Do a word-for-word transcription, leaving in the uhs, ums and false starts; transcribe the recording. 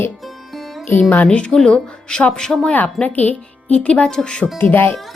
এই মানুষগুলো সবসময় আপনাকে ইতিবাচক শক্তি দেয়।